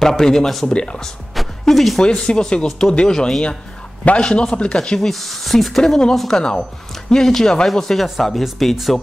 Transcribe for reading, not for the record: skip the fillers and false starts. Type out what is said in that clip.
Para aprender mais sobre elas. E o vídeo foi esse. Se você gostou, dê o joinha, baixe nosso aplicativo e se inscreva no nosso canal. E a gente já vai, você já sabe, respeite seu